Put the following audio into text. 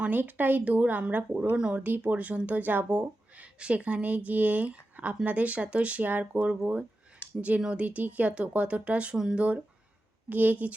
অনেকটাই দূর, আমরা পুরো নদী পর্যন্ত যাব। সেখানে গিয়ে আপনাদের সাথেও শেয়ার করব যে নদীটি কতটা সুন্দর। গিয়ে কিছু।